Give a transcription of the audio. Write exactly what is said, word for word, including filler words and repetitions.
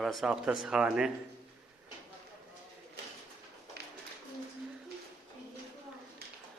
Burası abdesthane.